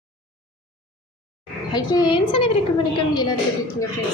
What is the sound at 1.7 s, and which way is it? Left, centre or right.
Speech, centre.